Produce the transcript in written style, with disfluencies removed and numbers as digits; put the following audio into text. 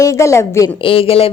Ekalavyan.